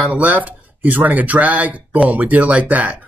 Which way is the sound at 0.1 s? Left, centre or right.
Right.